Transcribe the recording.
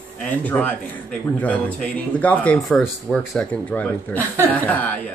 And driving. They were debilitating. The golf game first, work second, driving third. Okay.